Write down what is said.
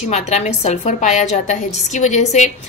मात्रा में सल्फर पाया जाता है, जिसकी वजह से।